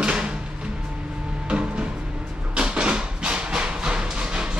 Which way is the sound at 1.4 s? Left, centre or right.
Right.